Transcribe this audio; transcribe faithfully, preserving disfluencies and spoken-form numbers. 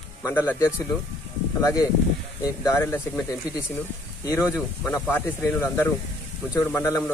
మండల అధ్యక్షులు, అలాగే దారెల్ల సెగ్మెంట్ ఎంపీటీసీను. ఈరోజు మన పార్టీ శ్రేణులు అందరూ ముంచోడు మండలంలో.